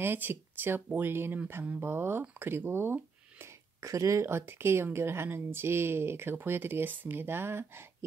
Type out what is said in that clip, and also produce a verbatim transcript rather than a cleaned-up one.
직접 올리는 방법, 그리고 글을 어떻게 연결하는지 그거 보여드리겠습니다.